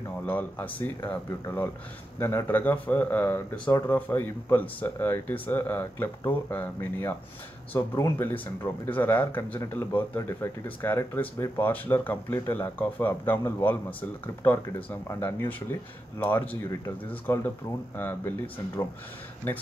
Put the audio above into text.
Acebutolol. Then a drug of disorder of impulse, it is a kleptomania. So prune belly syndrome. It is a rare congenital birth defect. It is characterized by partial or complete lack of abdominal wall muscle, cryptorchidism, and unusually large ureter. This is called the prune belly syndrome. Next.